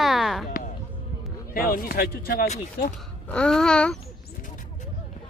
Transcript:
태 언니 잘 쫓아가고 있어? Uh-huh.